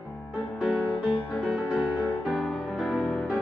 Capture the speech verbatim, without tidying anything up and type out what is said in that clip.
(no speech)